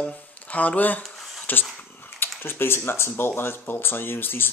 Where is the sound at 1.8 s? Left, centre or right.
Left.